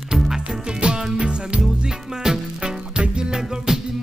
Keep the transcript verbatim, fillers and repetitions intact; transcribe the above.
I said to one Mister Music Man, I beg you let go rhythm.